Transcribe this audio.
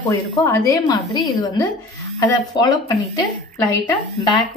போயிருக்கோ அதே மாதிரி இது வந்து அதை ஃபாலோ பண்ணிட்டு லைட்டாக பேக்.